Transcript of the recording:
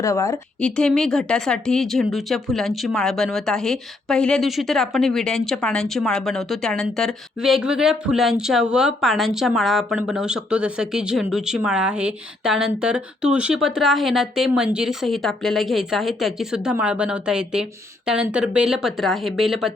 शुक्रवार. इथे मी घटासाठी झेंडूच्या फुलांची माळ बनवत आहे. पहिल्या दिवशी तर आपण विड्यांच्या पानांची माळ बनवतो, त्यानंतर वेगवेगळ्या फुलांच्या व पानांच्या माळा आपण बनवू शकतो, जसं की झेंडूची माळा आहे. त्यानंतर तुळशीपत्र आहे ना, ते मंजिरीसहित आपल्याला घ्यायचं आहे, त्याचीसुद्धा माळ बनवता येते. त्यानंतर बेलपत्र आहे, बेलपत्र.